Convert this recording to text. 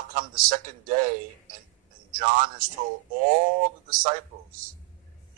Come the second day, and John has told all the disciples.